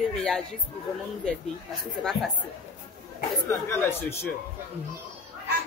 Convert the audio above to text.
Réagissent pour vraiment nous aider parce que c'est pas facile. Les chercheurs.